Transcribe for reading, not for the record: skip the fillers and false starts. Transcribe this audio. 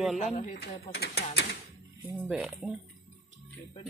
Jualan. Mbek.